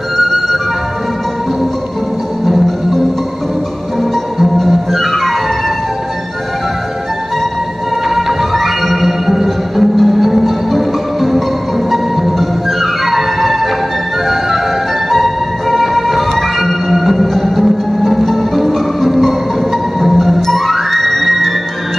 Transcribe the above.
(no speech)